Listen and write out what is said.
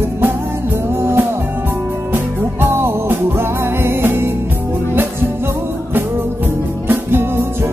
With my love, alright. Well, let you know, girl, you look good.